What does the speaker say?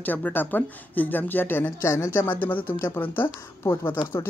Update आपण एक्झामच्या या चॅनलच्या माध्यमातून तुमच्यापर्यंत पोहोचवत असतो.